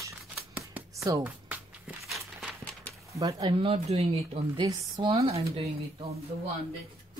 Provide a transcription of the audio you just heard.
So, but I'm not doing it on this one, I'm doing it on the one that